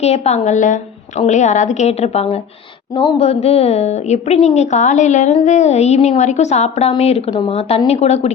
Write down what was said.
கேட்பாங்கள்ல, உங்களே யாராவது கேட்டிருப்பாங்க, நோன்பு வந்து எப்படி நீங்கள் காலையிலேருந்து ஈவினிங் வரைக்கும் சாப்பிடாமே இருக்கணுமா, தண்ணி கூட.